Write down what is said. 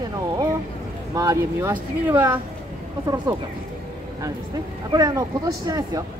のを周りを見回してみれば、まあ、そろそうかと。あのですね。これ今年じゃないですよ。